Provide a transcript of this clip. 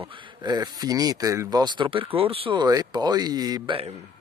Finite il vostro percorso e poi, beh,